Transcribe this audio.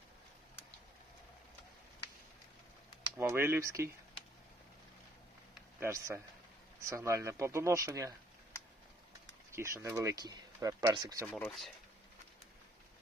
Вавилівський. Теж це сигнальне плодоношення. Такий ще невеликий персик в цьому році.